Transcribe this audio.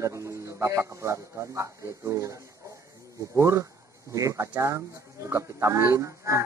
Dari Bapak Kepala Rutan, yaitu bubur kacang, juga vitamin.